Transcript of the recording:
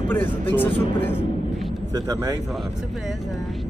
Surpresa, tem que ser surpresa. Você também, Flávia? Surpresa.